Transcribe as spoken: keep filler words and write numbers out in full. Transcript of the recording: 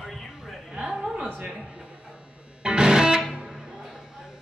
Are you ready? I'm almost ready.